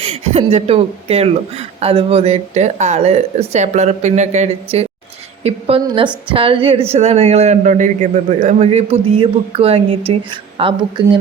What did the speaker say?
5-8 bouquet ഉള്ളൂ. അത് പൊതിയിട്ട് ആള് സ്റ്റേപ്ലർ പിന്നൊക്കെ അടിച്ച് ഇപ്പം നൊസ്റ്റാൾജി അടിച്ചതാണ് നിങ്ങൾ കണ്ടുകൊണ്ടിരിക്കുന്നത്. നമുക്ക് പുതിയ ബുക്ക് വാങ്ങിയിട്ട് ആ ബുക്ക് ഇങ്ങനെ.